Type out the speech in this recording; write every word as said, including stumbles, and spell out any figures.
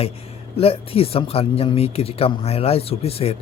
และที่สำคัญยังมีกิจกรรมไฮไลท์สุดพิเศษ